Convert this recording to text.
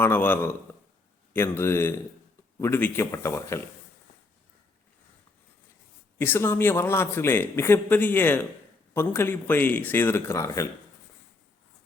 மாணவர் என்று விடுவிக்கப்பட்டவர்கள். இஸ்லாமிய வரலாற்றிலே மிகப்பெரிய பங்களிப்பை செய்திருக்கிறார்கள்.